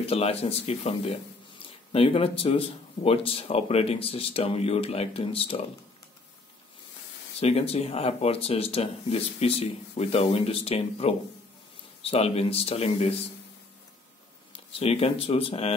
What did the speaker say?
The license key from there. Now you're going to choose which operating system you would like to install. So you can see I have purchased this PC with a Windows 10 Pro. So I'll be installing this. So you can choose.